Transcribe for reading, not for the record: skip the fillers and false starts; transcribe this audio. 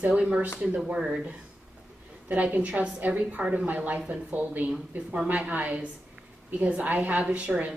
So immersed in the Word that I can trust every part of my life unfolding before my eyes because I have assurance.